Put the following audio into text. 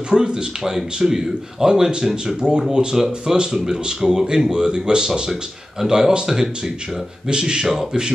Prove this claim to you, I went into Broadwater First and Middle School in Worthing, West Sussex, and I asked the head teacher, Mrs. Sharp, if she